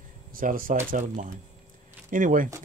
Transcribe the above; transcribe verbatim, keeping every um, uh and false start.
It's out of sight, it's out of mind. Anyway.